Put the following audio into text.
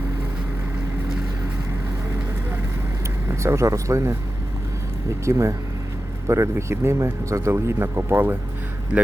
Це вже рослини, які ми перед вихідними заздалегідь накопали для.